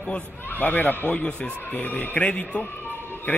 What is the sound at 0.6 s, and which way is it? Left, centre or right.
Speech, left.